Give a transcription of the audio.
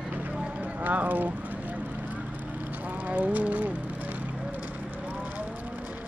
Au. Au.